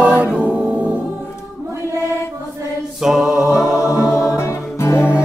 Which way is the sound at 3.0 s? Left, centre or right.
Centre.